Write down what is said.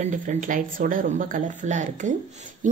Different லைட்ஸோட ரொம்ப கலர்ஃபுல்லாக இருக்குது.